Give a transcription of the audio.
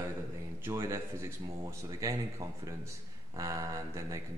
That they enjoy their physics more, so they're gaining confidence, and then they can